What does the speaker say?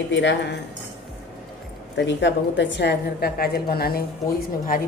दे रहा है। तरीका बहुत अच्छा है घर का काजल बनाने, कोई इसमें भारी।